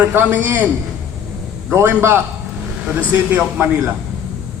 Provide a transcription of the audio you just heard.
Coming in, going back to the city of Manila.